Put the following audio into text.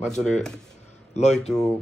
मजाले लैटो।